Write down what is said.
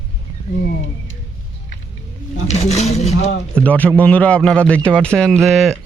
দর্শক বন্ধুরা, আপনারা দেখতে পাচ্ছেন যে